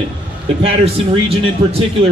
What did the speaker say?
The Paterson region in particular.